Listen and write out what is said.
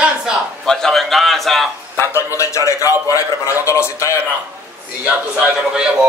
Falsa venganza. Está todo el mundo enchalecado por ahí preparando todos los sistemas. Y ya tú sabes que es lo que llevo.